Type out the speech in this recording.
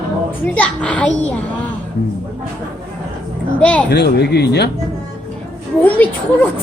둘 다 아이야. 근데 걔네가 외계인이야? 몸이 초록.